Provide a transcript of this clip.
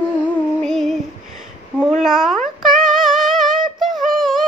में मुलाकात।